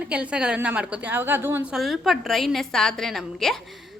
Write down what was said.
ಕೆಲಸಗಳನ್ನು ಮಾಡ್ಕೋತೀನಿ. ಆವಾಗ ಅದು ಒಂದು ಸ್ವಲ್ಪ ಡ್ರೈನೆಸ್ ಆದರೆ ನಮಗೆ.